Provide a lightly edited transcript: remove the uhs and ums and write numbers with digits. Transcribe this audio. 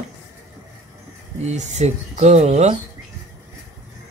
इसको।